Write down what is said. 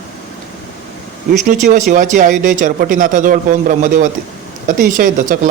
विष्णूची व शिवाची आयुधे चरपटीनाथाजवळ पाहून ब्रह्मदेव अतिशय दचकला.